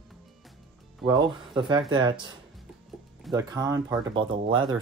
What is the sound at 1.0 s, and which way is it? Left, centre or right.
Speech, centre.